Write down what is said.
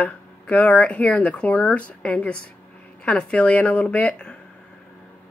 Go right here in the corners and just kind of fill in a little bit.